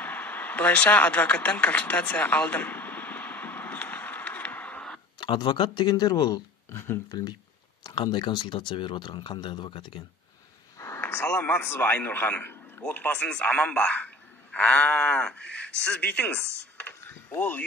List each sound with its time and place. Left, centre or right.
0.0 s a sound: left
5.2 s speech: left
6.7 s speech: left
7.1 s speech: left
7.8 s speech: left
10.8 s a sound: left
11.2 s a man's voice: centre